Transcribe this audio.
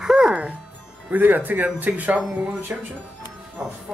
What do you think? I take a shot when we won the championship? Oh, fuck.